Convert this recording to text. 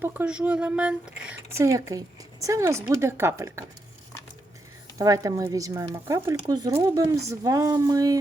Покажу елемент. Це який? Це у нас буде капелька. Давайте ми візьмемо капельку, зробимо з вами.